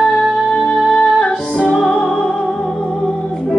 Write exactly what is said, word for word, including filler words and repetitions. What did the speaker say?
Song.